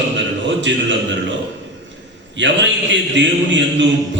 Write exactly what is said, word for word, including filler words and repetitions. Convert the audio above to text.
అందరిలో, జనులందరిలో ఎవరైతే దేవుని యందు.